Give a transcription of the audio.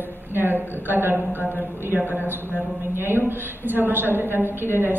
կատարումը իրականացվում է Ռումինիայում։ Ինձ համար շատ հետաքրքիր էր այս։